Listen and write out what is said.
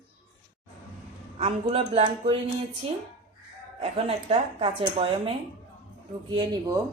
আমগুলো ব্লান্ড করে নিয়েছি। এখন একটা কাচের বয়মে ঢুকিয়ে নিব।